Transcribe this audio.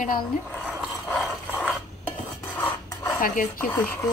डाल दें ताकि अच्छी खुशबू।